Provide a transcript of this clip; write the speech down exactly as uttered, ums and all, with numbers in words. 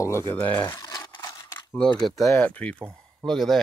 Look at that. Look at that, people. Look at that.